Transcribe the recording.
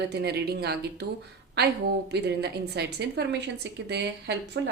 ಇವತ್ತಿನ ರೀಡಿಂಗ್ ಆಗಿತ್ತು. I hope ಇದರಿಂದ ಇನ್ಸೈಟ್ಸ್, ಇನ್ಫಾರ್ಮೇಷನ್ ಸಿಕ್ಕಿದೆ, ಹೆಲ್ಪ್ಫುಲ್.